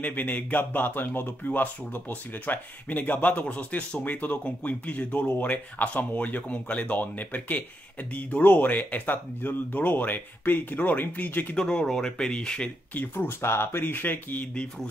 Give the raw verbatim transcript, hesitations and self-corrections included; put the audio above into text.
Viene gabbato nel modo più assurdo possibile, cioè viene gabbato col suo stesso metodo con cui infligge dolore a sua moglie o comunque alle donne, perché di dolore è stato di dolore, per chi dolore infligge, chi dolore perisce, chi frusta perisce, chi di frusta.